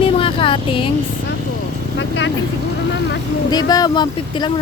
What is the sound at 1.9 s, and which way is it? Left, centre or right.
Vehicle, left.